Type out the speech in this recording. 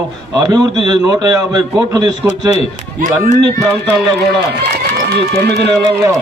అభివృద్ధి 150 కోట్లు తీసుకొచ్చి ఈ అన్ని ప్రాంతాల్లో కూడా ఈ 9 నెలల్లో.